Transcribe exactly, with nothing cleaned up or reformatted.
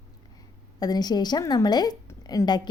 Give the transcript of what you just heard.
അതിനുശേഷം നമ്മൾ ഉണ്ടാക്കി.